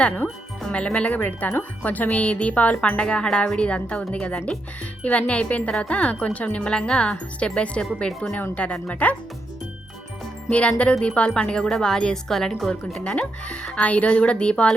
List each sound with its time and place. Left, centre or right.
0.6 s a woman's voice: centre
10.5 s a woman's voice: centre
13.1 s a woman's voice: centre